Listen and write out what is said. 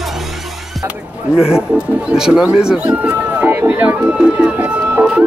Deixa na mesa. É melhor.